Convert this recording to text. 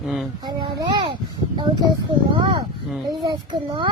అరే అరే లవ్ చేసుకున్నా, పెళ్లి చేసుకున్నా.